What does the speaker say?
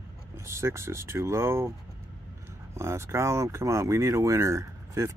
A 6 is too low. Last column, come on, we need a winner.